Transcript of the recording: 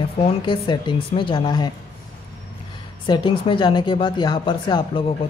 Phone के settings में जाना है। सेटिंग्स में जाने के बाद यहाँ पर से आप लोगों को